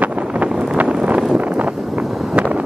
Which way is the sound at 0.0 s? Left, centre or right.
Right.